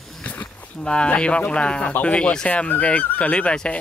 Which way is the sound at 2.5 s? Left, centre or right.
Left.